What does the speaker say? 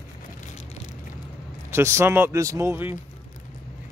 To sum up this movie,